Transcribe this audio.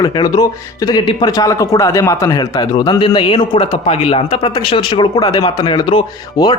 ಹೇಳಿದ್ರು. ಜೊತೆಗೆ ಟಿಪ್ಪರ್ ಚಾಲಕ ಕೂಡ ಅದೇ ಮಾತನ್ನು ಹೇಳ್ತಾ ಇದ್ರು, ನನ್ನಿಂದ ಏನು ಕೂಡ ತಪ್ಪಾಗಿಲ್ಲ ಅಂತ. ಪ್ರತ್ಯಕ್ಷದರ್ಶಿಗಳು ಕೂಡ ಅದೇ ಮಾತನ್ನು ಹೇಳಿದ್ರು. ಓವರ್.